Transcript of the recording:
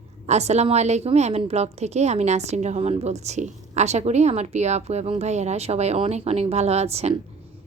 আসসালামু আলাইকুম, MN blog থেকে আমি নাসরিন রহমান বলছি। আশা করি আমার প্রিয় আপু এবং ভাইয়ারা সবাই অনেক অনেক ভালো আছেন।